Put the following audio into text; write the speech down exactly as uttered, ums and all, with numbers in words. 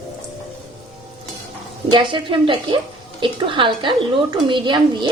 গ্যাসের ফ্লেমটাকে একটু হালকা low to medium দিয়ে।